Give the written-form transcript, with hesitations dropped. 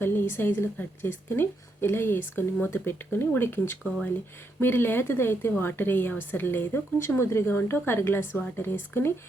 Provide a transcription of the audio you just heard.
ఈ సైజులో కట్ చేసుకుని ఇలా వేసుకుని మూత పెట్టుకుని ఉడికించుకోవాలి. మీరు లేతది అయితే వాటర్ వేయ అవసరం లేదు. కొంచెం ముదురుగా ఉంటే ఒక అర గ్లాస్ వాటర్ వేసుకుని.